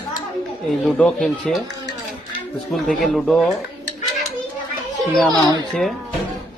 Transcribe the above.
এই লুডো খেলছে। স্কুল থেকে লুডো কিনে আনা হয়েছে।